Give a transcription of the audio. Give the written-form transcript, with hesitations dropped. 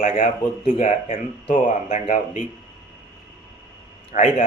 బొద్దుగా ఎంతో అందంగా ఉంది. 5